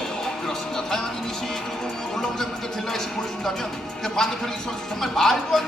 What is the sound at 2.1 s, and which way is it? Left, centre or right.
Music, centre.